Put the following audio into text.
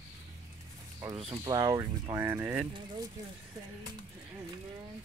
Those are some flowers we planted. Now those are sage and mint.